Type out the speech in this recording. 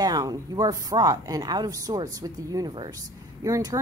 Down. You are fraught and out of sorts with the universe. Your internal